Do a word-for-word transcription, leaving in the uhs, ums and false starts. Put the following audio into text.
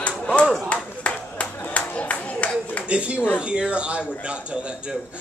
If he were here, I would not tell that joke.